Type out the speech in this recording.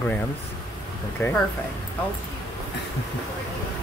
Grams. Okay. Perfect. Oh.